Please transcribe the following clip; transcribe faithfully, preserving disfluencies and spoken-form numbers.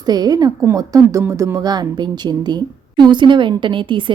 నాకు మొత్తం దుమ్ము దుమ్ముగా అనిపించింది. చూసిన వెంటనే తీసే.